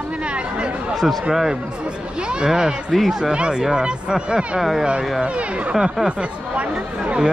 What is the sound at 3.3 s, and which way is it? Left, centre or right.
Speech, right.